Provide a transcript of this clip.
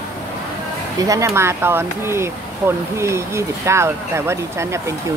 ดิฉันเนี่ยมาตอนที่คนที่ 29 แต่ว่าดิฉันเนี่ยเป็นคิว